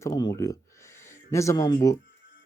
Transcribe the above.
Tamam oluyor. Ne zaman bu?